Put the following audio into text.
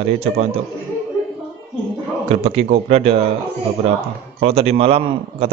Mari coba untuk gerbek King Cobra ada beberapa. Kalau tadi malam kata.